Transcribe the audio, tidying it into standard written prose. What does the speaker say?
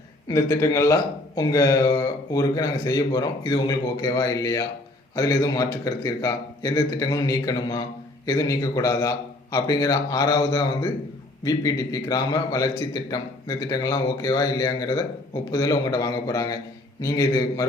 இந்த திட்டங்கள்லாம் உங்கள் ஊருக்கு நாங்கள் செய்ய போகிறோம், இது உங்களுக்கு ஓகேவா இல்லையா, அதில் எதுவும் மாற்று கருத்து இருக்கா, எந்த திட்டங்களும் நீக்கணுமா, எதுவும் நீக்கக்கூடாதா அப்படிங்கிற ஆறாவதாக வந்து விபிடிபி கிராம வளர்ச்சி திட்டம், இந்த திட்டங்கள்லாம் ஓகேவா இல்லையாங்கிறத ஒப்புதலை உங்கள்கிட்ட வாங்க போகிறாங்க. நீங்கள் இது.